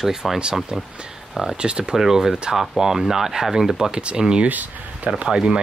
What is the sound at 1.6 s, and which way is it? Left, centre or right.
Speech, right.